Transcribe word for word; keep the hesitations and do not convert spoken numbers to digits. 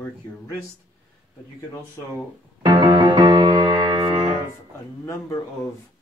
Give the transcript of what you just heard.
Work your wrist, but you can also, if you have a number of